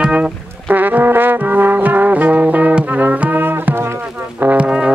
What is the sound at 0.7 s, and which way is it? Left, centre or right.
Trombone, right.